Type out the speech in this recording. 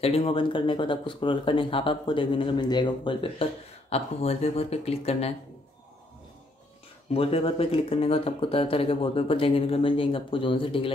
Setting open करने के बाद आपको स्क्रॉल करना है, यहाँ पर आपको देखने को मिल जाएगा वॉलपेपर। आपको वॉलपेपर पे क्लिक करना है। वॉलपेपर पे क्लिक करने के बाद आपको तरह तरह के वॉलपेपर देखने को मिल जाएंगे। आपको जो से ठीक लगे।